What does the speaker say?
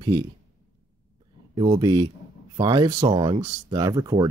It will be 5 songs that I've recorded.